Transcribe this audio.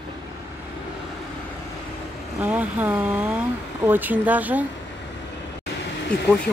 Ага, очень даже. И кофе.